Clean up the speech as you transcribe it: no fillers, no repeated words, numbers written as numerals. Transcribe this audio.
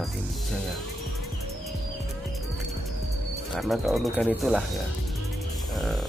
Semakin jaya. Karena keunikan itulah ya,